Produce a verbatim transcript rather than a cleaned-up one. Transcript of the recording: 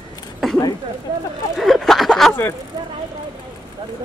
Sir.